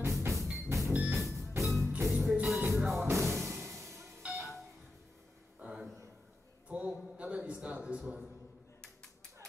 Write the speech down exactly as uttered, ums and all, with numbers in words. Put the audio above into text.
Keith Peter All right. Paul, how about you start this one?